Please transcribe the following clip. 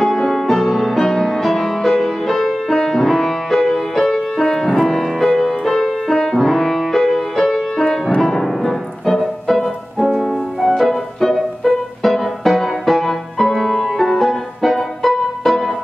(no speech)